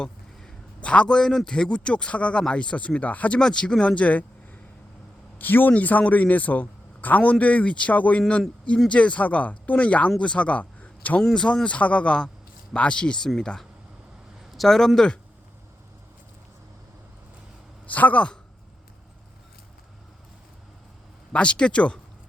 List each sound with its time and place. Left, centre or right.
0.8 s a man's voice: centre
3.3 s a man's voice: centre
5.4 s a man's voice: left
11.2 s a man's voice: centre
17.8 s a man's voice: left
21.3 s a man's voice: centre